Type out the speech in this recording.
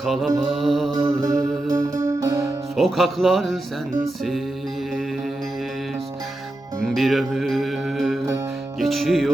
Kalabalık sokaklar sensiz, bir ömür geçiyor.